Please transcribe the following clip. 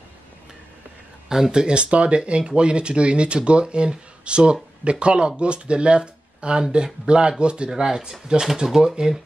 And to install the ink, what you need to do, you need to go in so the color goes to the left and the black goes to the right. You just need to go in.